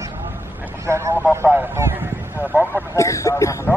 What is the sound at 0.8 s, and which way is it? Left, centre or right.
Speech, right.